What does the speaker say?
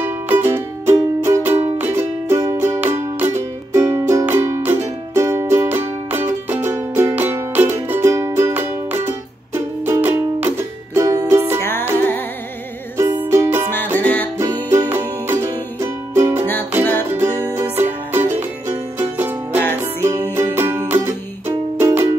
Blue skies smiling at me. Nothing but blue skies do I see.